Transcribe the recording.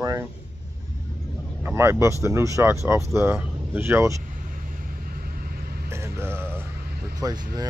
Frame. I might bust the new shocks off this yellow and replace them.